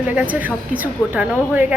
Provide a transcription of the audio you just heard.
চলে গেছে, সব কিছু গোটানো হয়ে গেছে।